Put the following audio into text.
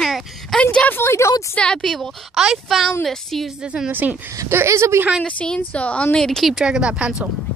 And definitely don't stab people. I found this to use this in the scene. There is a behind the scenes, so I'll need to keep track of that pencil.